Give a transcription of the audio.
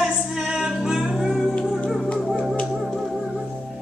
As ever.